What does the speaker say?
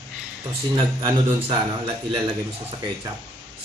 Tapos yung ano doon sa ano, ilalagay mo sa ketchup.